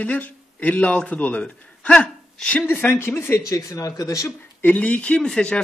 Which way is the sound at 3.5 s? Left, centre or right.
Left.